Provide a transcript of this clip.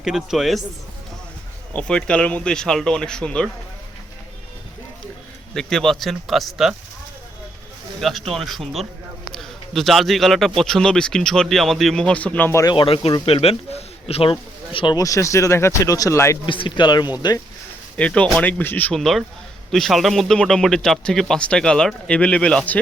Choice off white কালারের মধ্যে এই শালটা অনেক সুন্দর, দেখতে পাচ্ছেন কাজটা, গাছটা অনেক সুন্দর। তো যার যে কালারটা পছন্দ হবে স্ক্রিনশট দিয়ে আমাদের ইমো হোয়াটসঅ্যাপ নাম্বারে অর্ডার করে ফেলবেন। তো সর্বশেষ যেটা দেখাচ্ছে এটা হচ্ছে লাইট বিস্কিট কালারের মধ্যে, এটাও অনেক বেশি সুন্দর। তো এই শালটার মধ্যে মোটামুটি 4 থেকে 5টা কালার অ্যাভেলেবেল আছে।